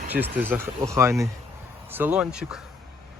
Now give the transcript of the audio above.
Чистий охайний салончик.